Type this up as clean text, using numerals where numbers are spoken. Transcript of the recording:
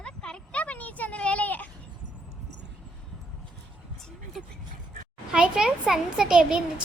கரெக்டாக பண்ணிடுச்சு அந்த வேலையை. Hi friends, sunset எப்படி இருந்துச்சு?